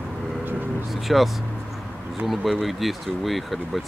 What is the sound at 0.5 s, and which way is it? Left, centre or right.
Vehicle, right.